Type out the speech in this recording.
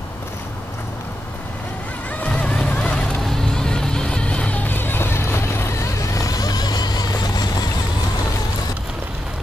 (no speech)